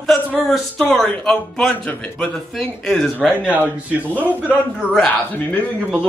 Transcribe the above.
That's where we're storing a bunch of it. But the thing is right now you see it's a little bit under wraps. I mean, maybe we can give them a